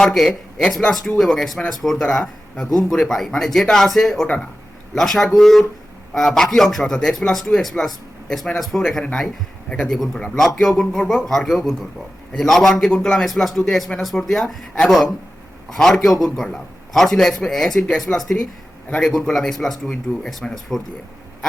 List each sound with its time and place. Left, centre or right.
0.0 s a man's voice: centre
18.9 s a man's voice: centre
19.1 s speech: centre